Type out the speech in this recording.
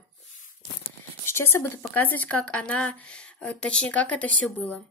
Сейчас я буду показывать, как она, точнее, как это все было.